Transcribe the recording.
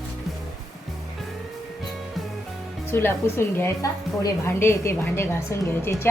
चुला पुसून घ्यायचा, थोडे भांडे ते भांडे घासून घ्यायचे.